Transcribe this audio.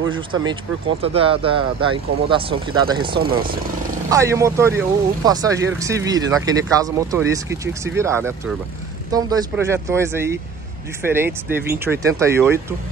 Justamente por conta da incomodação que dá da ressonância. Aí o passageiro que se vire, naquele caso o motorista que tinha que se virar, né, turma? Então dois projetões aí diferentes, D2088.